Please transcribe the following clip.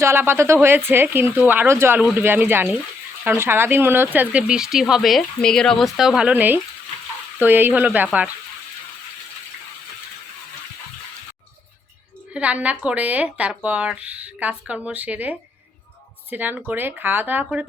জল আপাতত হয়েছে, কিন্তু আরও জল উঠবে আমি জানি, কারণ সারাদিন মনে হচ্ছে আজকে বৃষ্টি হবে, মেঘের অবস্থাও ভালো নেই। তো এই হলো ব্যাপার। রান্না করে তারপর কাজকর্ম সেরে স্নান করে খাওয়া দাওয়া করে।